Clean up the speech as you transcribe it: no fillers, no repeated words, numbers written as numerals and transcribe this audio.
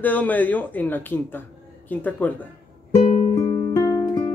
Dedo medio en la quinta cuerda.